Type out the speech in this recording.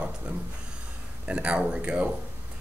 Talked to them an hour ago.